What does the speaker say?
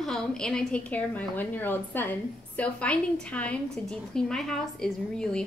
Home and I take care of my 1-year-old son, so finding time to deep clean my house is really